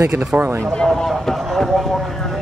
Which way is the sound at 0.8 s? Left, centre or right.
Centre.